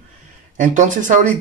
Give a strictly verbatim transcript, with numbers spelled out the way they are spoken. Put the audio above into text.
Entonces ahorita